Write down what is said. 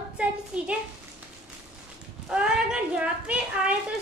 बहुत सारी चीज़ें। और अगर यहाँ पे आए तो।